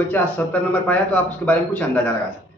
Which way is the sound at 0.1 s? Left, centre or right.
Centre.